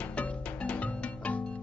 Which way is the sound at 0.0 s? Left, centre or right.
Left.